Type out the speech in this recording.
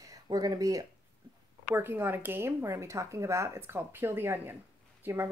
We're going to be working on a game we're going to be talking about. It's called Peel the Onion. Do you remember